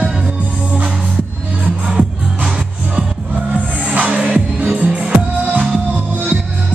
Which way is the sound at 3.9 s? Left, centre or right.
Right.